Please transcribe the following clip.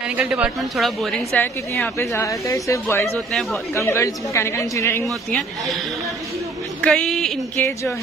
Mechanical department थोड़ा boring सा है क्योंकि यहाँ पे ज़्यादातर सिर्फ बॉयज़ होते हैं, बहुत कम girls mechanical engineering में होती हैं। कई इनके जो।